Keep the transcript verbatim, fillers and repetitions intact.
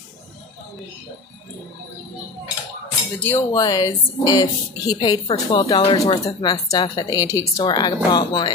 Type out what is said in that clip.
The deal was if he paid for twelve dollars worth of my stuff at the antique store, I bought lunch.